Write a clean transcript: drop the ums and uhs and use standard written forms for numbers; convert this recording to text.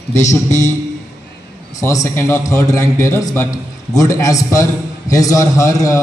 They should be first, second or third rank bearers, but good as per his or her.